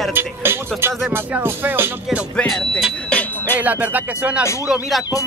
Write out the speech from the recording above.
Puto, estás demasiado feo, no quiero verte. Ey, la verdad que suena duro, mira cómo.